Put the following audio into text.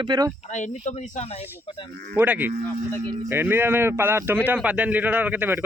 చెప్పారు? అన్న, 8, 9 ఇస్తా అన్న ఒక టైం. పూటకి? పూటకి 8. 8, 16, 9, 18 లీటర్ల వరకు అయితే పెట్టుకో.